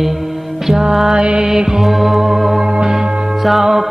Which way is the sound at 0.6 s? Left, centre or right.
Centre.